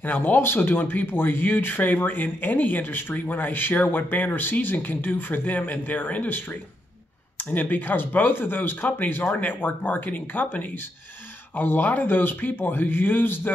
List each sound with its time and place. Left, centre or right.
0.0 s speech: left